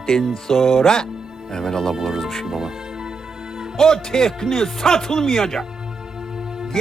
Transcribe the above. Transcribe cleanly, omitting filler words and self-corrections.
Sonra Evvelallah buluruz bir şey baba. O tekne satılmayacak.